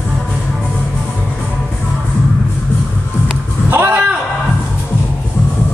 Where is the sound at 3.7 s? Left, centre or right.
Right.